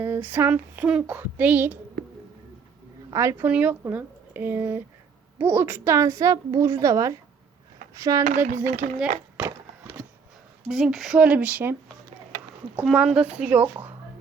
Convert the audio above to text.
Samsung değil. iPhone'u yok bunun. Bu uçtansa burada var. Şu anda bizimkinde, bizimki şöyle bir şey. Kumandası yok.